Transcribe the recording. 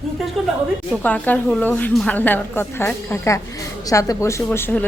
তো কাকার হলো মাল নেওয়ার কথা, কাকা সাথে বসে বসে হলো।